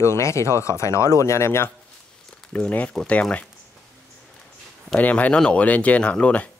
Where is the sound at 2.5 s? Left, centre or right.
Centre.